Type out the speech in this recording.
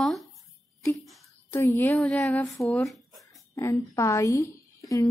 ठीक, तो ये हो जाएगा 4 एंड पाई।